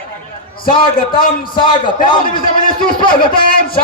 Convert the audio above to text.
স্বাগতম, স্বাগতম। সুস্বাগতম।